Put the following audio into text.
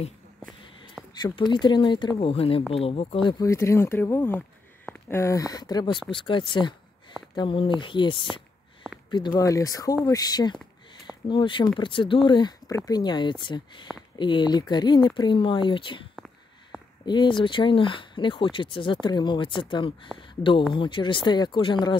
Щоб повітряної тривоги не було, бо коли повітряна тривога, треба спускатися, там у них є в підвалі сховище. Ну, в общем, процедури припиняються. І лікарі не приймають. І, звичайно, не хочеться затримуватися там довго. Через те я кожен раз.